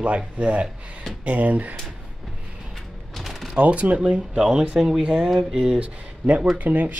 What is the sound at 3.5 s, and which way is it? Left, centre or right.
Speech, right.